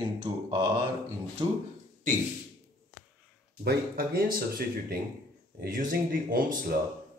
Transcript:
Into R into T. By again substituting using the Ohm's law,